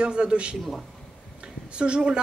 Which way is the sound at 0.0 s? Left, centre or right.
Right.